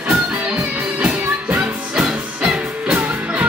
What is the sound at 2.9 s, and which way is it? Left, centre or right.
Music, right.